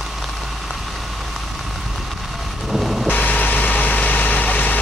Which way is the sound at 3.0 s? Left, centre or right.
Left.